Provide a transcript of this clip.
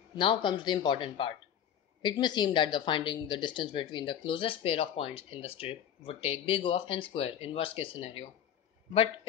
Now comes the important part. It may seem that the finding the distance between the closest pair of points in the strip would take big O of n square in worst case scenario. But